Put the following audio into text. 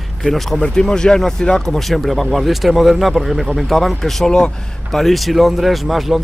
Que nos convertimos ya en una ciudad, como siempre, vanguardista y moderna, porque me comentaban que solo París y Londres, más Londres.